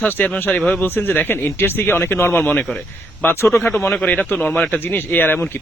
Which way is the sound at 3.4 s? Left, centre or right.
Left.